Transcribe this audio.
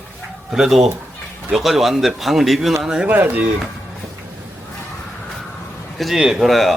그래도 여기까지 왔는데 방 리뷰는 하나 해봐야지. 그지, 별아야?